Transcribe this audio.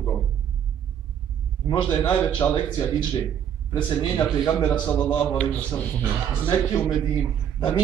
Doli. Možda je najveća lekcija hidžre, preseljenja pejgambera sallallahu alejhi ve sellem iz Mekke u Medinu, da mi